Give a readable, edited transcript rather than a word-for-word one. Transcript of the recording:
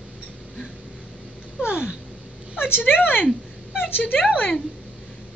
What? What you doing? What you doing?